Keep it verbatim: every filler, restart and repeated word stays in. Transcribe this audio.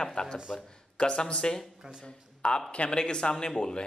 आप ताकतवर। कसम से, कसम से। आप कैमरे के सामने बोल रहे हैं।